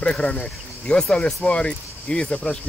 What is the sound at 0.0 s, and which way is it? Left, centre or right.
Speech, left.